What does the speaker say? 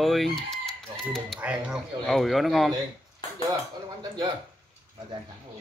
Ôi. Ôi nó ngon. Chưa? Có nước mắm chấm chưa?